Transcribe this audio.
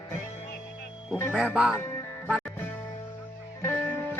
กลุ่มแม่บ้านบ้าน